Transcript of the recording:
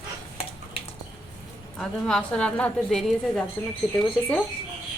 আমাদের মাংস রান্না হতে দেরি হয়েছে, যার জন্য খেতে বসেছে।